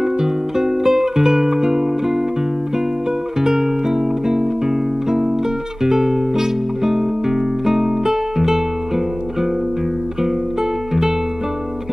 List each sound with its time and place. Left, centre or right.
0.0 s music: centre
3.3 s music: centre